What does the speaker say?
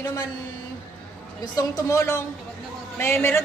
Sino man gustong tumulong, meron.